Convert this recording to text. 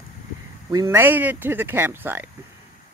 We made it to the campsite.